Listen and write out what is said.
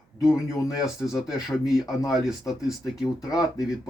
Дурню нести за те, що мій аналіз статистики втрат не відповідає.